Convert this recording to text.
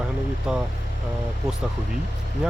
Генові та по Страховій.